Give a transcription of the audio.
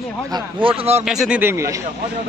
Vote ऐसे नहीं देंगे।